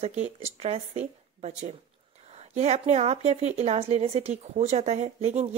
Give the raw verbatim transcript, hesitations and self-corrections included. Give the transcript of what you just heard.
सके स्ट्रेस से बचें। यह अपने आप या फिर इलाज लेने से ठीक हो जाता है, लेकिन।